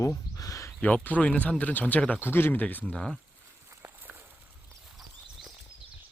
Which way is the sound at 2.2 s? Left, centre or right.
Left.